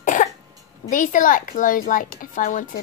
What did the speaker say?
These are like clothes, like if I wanted.